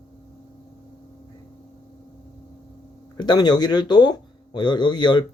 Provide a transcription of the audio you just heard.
그렇다면 여기를 또 여기 10.